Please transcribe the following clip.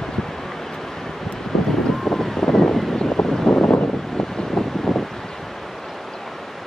(no speech)